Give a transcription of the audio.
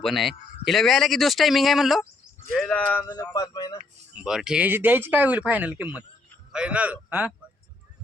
पण आहे. हिला व्यायला किती दिवस टायमिंग आहे म्हणलो? यायला अंदाजे 5 महिना. बरं, ठीक आहे. हिची द्यायची काय होईल फायनल किंमत? फायनल? हा.